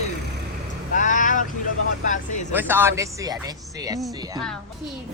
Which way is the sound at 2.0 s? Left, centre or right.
Left.